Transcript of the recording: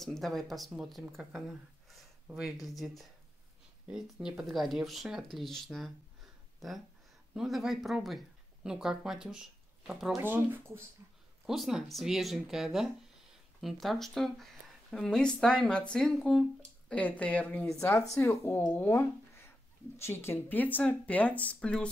Давай посмотрим, как она выглядит. Видите, не подгоревшая, отлично. Да? Ну, давай пробуй. Ну как, Матюш, попробовал? Очень вкусно. Вкусно? Свеженькая, да? Ну, так что мы ставим оценку этой организации ООО Chicken Pizza 5 с плюсом.